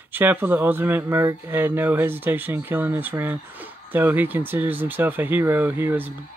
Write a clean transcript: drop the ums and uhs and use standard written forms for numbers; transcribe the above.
Chapel, the ultimate merc, had no hesitation in killing his friend. Though he considers himself a hero, he was